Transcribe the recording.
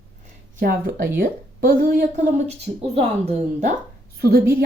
Yavru ayı balığı yakalamak için uzandığında suda bir